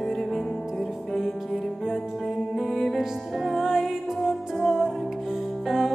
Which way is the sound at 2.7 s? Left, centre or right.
Centre.